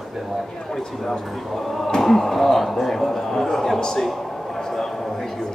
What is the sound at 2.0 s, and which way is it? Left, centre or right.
Speech, centre.